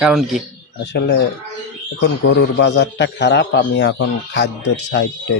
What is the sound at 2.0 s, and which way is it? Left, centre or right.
A man's voice, left.